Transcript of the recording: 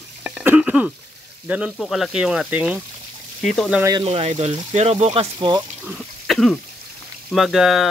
Ganun po kalaki yung ating hito na ngayon mga idol. Pero bukas po mag